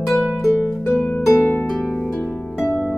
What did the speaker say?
(no speech)